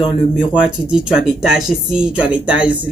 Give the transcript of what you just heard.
Dans le miroir, tu dis, tu as des taches ici, tu as des taches ici.